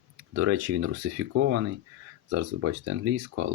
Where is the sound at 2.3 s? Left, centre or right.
Right.